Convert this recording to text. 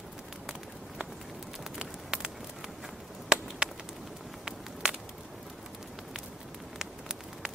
(no speech)